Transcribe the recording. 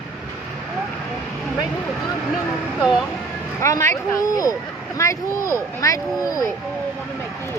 ไม้ทู่คือหนึ่งสอง อ๋อไม้ทู่ไม้ทู่ไม้ทู่ ไม้ทู่มันเป็นไม้ขี้